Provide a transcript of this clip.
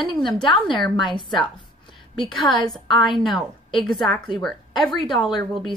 Sending them down there myself because I know exactly where every dollar will be.